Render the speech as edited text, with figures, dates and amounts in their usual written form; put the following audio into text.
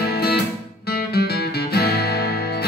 (no speech)